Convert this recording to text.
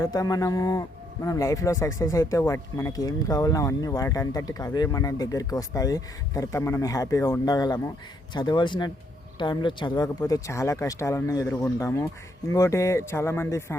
తర్వాత మనం లైఫ్లో సక్సెస్ అయితే మనకి ఏం కావాలో అవన్నీ వాటంతటికి అవే మన దగ్గరికి వస్తాయి. తర్వాత మనం హ్యాపీగా ఉండగలము. చదవాల్సిన టైంలో చదవకపోతే చాలా కష్టాలను ఎదుర్కొంటాము. ఇంకోటి, చాలామంది.